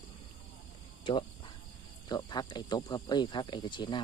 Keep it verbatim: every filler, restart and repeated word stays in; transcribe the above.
เจาะ เจาะพักไอ้ตบครับเอ้ยพักไอ้กระเฉดน้ำ